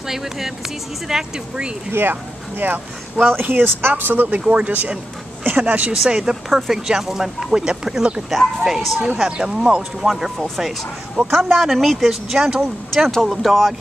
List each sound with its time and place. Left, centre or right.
0.1 s speech: centre
1.9 s speech: right
4.5 s speech: right
6.0 s speech: centre
8.3 s speech: centre
9.2 s speech: centre
10.0 s speech: centre
11.2 s speech: right
11.5 s speech: centre
13.2 s speech: centre